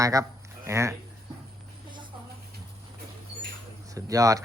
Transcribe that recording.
ครับนะฮะ สุดยอด